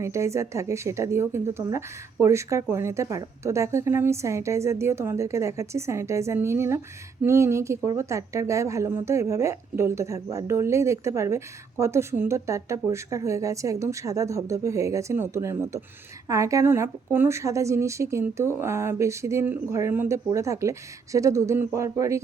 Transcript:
Sanitiser থাকে সেটা দিয়েও কিন্তু তোমরা পরিষ্কার করে নিতে পারো। তো দেখো এখানে আমি স্যানিটাইজার দিয়েও তোমাদেরকে দেখাচ্ছি। স্যানিটাইজার নিয়ে নিলাম, নিয়ে নিয়ে কী করবো, তারটার গায়ে ভালো মতো এভাবে ডলতে থাকবো। আর ডললেই দেখতে পারবে কত সুন্দর তারটা পরিষ্কার হয়ে গেছে, একদম সাদা ধবধবে হয়ে গেছে নতুনের মতো। আর কেননা কোনো সাদা জিনিসই কিন্তু বেশি দিন ঘরের মধ্যে পড়ে থাকলে সেটা দুদিন পর পরই।